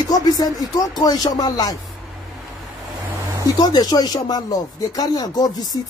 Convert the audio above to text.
Come be say e come call Isioma life. E come dey show Isioma love. Dey carry am go visit.